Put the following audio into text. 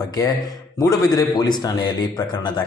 ಬಗ್ಗೆ ಮೂಡಬಿದಿರೆ ಪೊಲೀಸ್ ಠಾಣೆಯಲ್ಲಿ ಪ್ರಕರಣ.